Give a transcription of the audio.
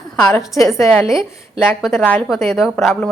Harvest చేసేయాలి, లేకపోతే రాలిపోతే ఏదో ఒక ప్రాబ్లం.